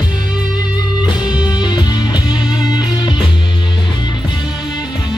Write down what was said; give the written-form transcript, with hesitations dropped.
(no speech)